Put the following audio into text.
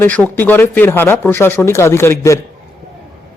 শক্তিগড়ে ফের হানা প্রশাসনিক আধিকারিকদের।